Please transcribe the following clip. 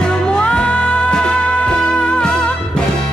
Moi.